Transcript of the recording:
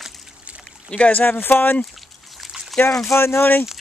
You guys having fun? You having fun, Tony?